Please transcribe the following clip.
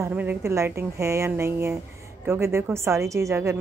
ध्यान में रखती लाइटिंग है या नहीं है, क्योंकि देखो सारी चीज़ अगर।